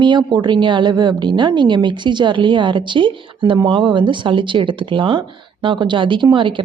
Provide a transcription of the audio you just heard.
கம்மியாக போடுறீங்க அளவு அப்படின்னா நீங்கள் மிக்சி ஜார்லேயே அரைச்சி அந்த மாவை வந்து சலிச்சு எடுத்துக்கலாம். நான் கொஞ்சம் அதிகமாக அரைக்கிற.